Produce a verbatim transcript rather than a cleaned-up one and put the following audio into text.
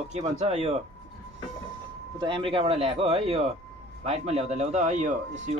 के भन्छ यो उता अमेरिकाबाट ल्याएको है। यो फ्लाइटमा ल्याउँदा ल्याउँदा है यो।